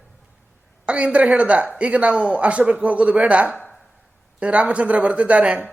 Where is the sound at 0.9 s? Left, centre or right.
Right.